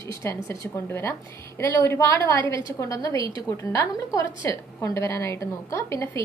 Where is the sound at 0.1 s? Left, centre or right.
Left.